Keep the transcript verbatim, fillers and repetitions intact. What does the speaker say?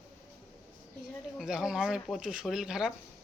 দেখো মামির প্রচুর শরীর খারাপ।